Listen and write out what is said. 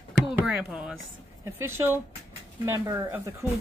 Cool Grandpas. Official member of the Cool